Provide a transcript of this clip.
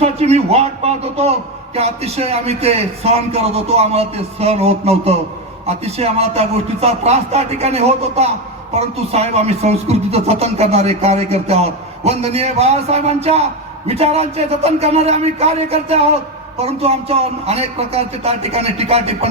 मी वाट पाहत होतो की अतिशय आम्ही ते सहन करत होतो, आम्हाला ते सहन होत नव्हतं. अतिशय आम्हाला त्या गोष्टीचा त्रास त्या ठिकाणी होत होता. परंतु साहेब, आम्ही संस्कृतीचं जतन करणारे कार्यकर्ते आहोत. वंदनीय बाळासाहेबांच्या विचारांचे जतन करणारे आम्ही कार्यकर्ते आहोत. परंतु आमच्या अनेक प्रकारचे त्या ठिकाणी टीका टिप्पणी.